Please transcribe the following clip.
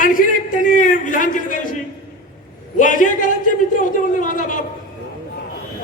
आणखीन एक त्यांनी विधान केलं त्या दिवशी, वाजेकरांचे मित्र होते म्हणजे माझा बाप.